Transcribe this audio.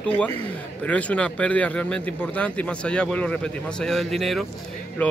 Pero es una pérdida realmente importante y más allá, vuelvo a repetir, más allá del dinero,